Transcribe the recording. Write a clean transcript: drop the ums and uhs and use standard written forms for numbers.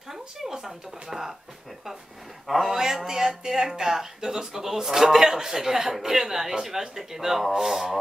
楽しんごさんとかがこうやってやって、なんかどうですかどうですかってやってるのあれしましたけど。